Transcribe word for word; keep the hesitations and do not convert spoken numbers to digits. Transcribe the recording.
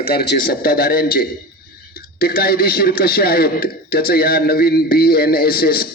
प्रकारचे सत्ताधाऱ्यांचे ते कायदेशीर कसे आहेत, त्याचं या नवीन बी N S S.